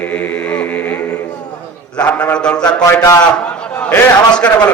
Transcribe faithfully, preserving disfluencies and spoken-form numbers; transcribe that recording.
জাহান্নামের দরজা কয়টা? এ আওয়াজ করে বলেন।